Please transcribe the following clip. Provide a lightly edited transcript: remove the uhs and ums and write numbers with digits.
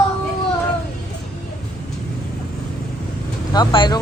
เขาไปโรง